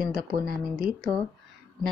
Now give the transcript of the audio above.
Tinda po namin dito.